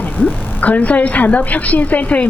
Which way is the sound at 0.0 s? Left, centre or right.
Left.